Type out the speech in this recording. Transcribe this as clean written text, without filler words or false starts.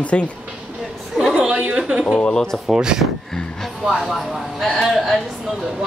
Think. Yes. Oh, a lot of words. Why? I just know that.